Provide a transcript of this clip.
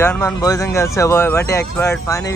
German boys and girls, boy, but expert finally.